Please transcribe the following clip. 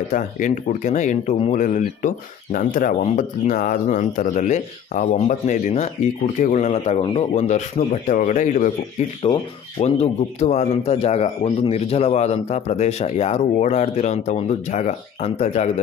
ಆಯಿತಾ? 8 ಕುಡಿಕೆನ 8 ಮೂಲೆಯಲ್ಲಿಟ್ಟು ನಂತರ 9 ದಿನ ಆದ ನಂತರದಲ್ಲಿ ಆ 9ನೇ ದಿನ ಈ ಕುಡಿಕೆಗಳನ್ನೆಲ್ಲ ತಗೊಂಡು ಒಂದು ಅರ್ಶಿನ ಬಟ್ಟೆ ಒಳಗಡೆ ಇಡಬೇಕು. ಇಟ್ಟು ಒಂದು ಗುಪ್ತವಾದಂಥ ಜಾಗ, ಒಂದು ನಿರ್ಜಲವಾದಂಥ ಪ್ರದೇಶ, ಯಾರು ಓಡಾಡ್ದಿರೋಂಥ ಒಂದು ಜಾಗ, ಅಂಥ ಜಾಗದಲ್ಲಿ.